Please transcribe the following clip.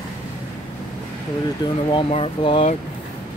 So we're just doing the Walmart vlog.